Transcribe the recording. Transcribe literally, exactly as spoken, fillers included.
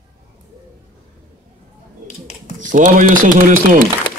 Слава Ісусу Христу!